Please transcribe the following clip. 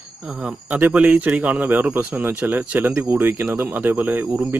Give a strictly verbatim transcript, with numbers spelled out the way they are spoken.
ആ, അതേപോലെ ഈ ചെടി കാണുന്ന വേറൊരു പ്രശ്നം എന്ന് വെച്ചാൽ ചെലന്തി കൂട് വയ്ക്കുന്നതും അതേപോലെ ഉറുമ്പിൻ.